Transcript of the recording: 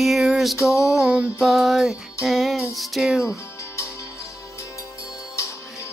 Years gone by and still.